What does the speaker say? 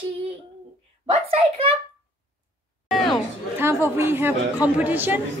Bonsai Club. Now, time for we have competition.